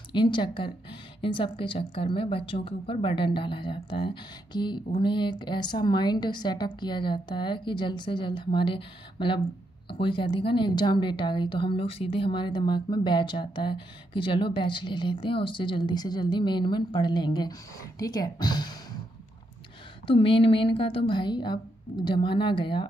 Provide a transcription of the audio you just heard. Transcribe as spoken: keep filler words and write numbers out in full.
इन चक्कर इन सब के चक्कर में बच्चों के ऊपर बर्डन डाला जाता है कि उन्हें एक ऐसा माइंड सेटअप किया जाता है कि जल्द से जल्द हमारे, मतलब कोई कह देगा ना एग्ज़ाम डेट आ गई तो हम लोग सीधे हमारे दिमाग में बैच आता है कि चलो बैच ले लेते हैं, उससे जल्दी से जल्दी मेन मेन पढ़ लेंगे, ठीक है। तो मेन मेन का तो भाई अब ज़माना गया।